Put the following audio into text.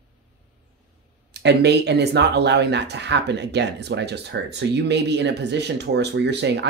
And is not allowing that to happen again, is what I just heard. So you may be in a position, Taurus, where you're saying,